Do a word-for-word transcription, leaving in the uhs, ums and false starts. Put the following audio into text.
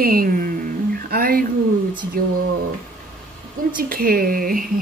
아이고, 지겨워. 끔찍해.